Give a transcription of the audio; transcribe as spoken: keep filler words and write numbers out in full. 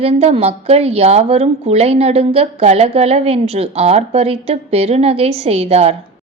மக்கள் யாவரும் குலை நடுங்கக் கலகலவென்று ஆர்ப்பரித்துப் பெருநகை செய்தார்.